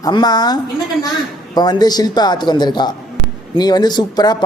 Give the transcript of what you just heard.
அம்மா. என்ன கண்ணா? இப்போ வந்து ஷில்பா ஆற்றுக்கு வந்திருக்கா. நீ வந்து சூப்பராக.